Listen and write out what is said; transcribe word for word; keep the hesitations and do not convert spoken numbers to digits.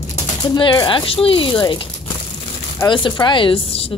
And they're actually, like, I was surprised.